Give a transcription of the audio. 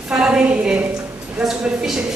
Far aderire la superficie di